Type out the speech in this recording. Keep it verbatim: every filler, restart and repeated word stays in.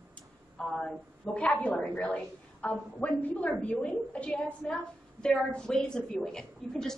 uh, vocabulary, really. Um, when people are viewing a G I S map, there are ways of viewing it. You can just